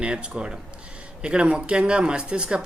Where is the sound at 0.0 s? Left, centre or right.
Centre.